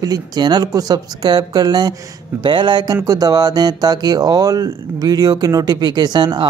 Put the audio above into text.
Please channel को subscribe कर लें, बेल आइकन को दबा दें ताकि ऑल वीडियो की नोटिफिकेशन।